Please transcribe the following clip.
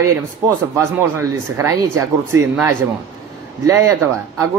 Проверим способ, возможно ли сохранить огурцы на зиму. Для этого огурцы